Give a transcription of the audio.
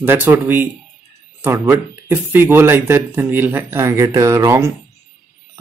That's what we thought. But if we go like that, then we'll get a wrong.